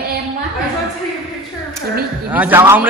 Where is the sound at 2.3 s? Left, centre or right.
Centre.